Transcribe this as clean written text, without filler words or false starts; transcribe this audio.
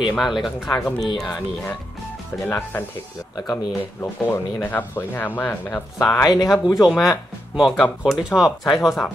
มากเลยก็ข้างๆก็มีนี่ฮะสัญลักษณ์ Fantech แล้วก็มีโลโก้ตรงนี้นะครับสวยงามมากนะครับสายนะครับคุณผู้ชมฮะเหมาะกับคนที่ชอบใช้โทรศัพท์